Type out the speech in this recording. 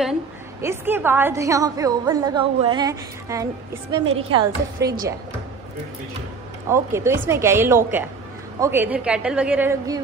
इसके बाद यहाँ पे ओवन लगा हुआ है एंड इसमें मेरे ख्याल से फ्रिज है। ओके, तो इसमें क्या है, ये लॉक है। ओके, इधर कैटल वगैरह लगी।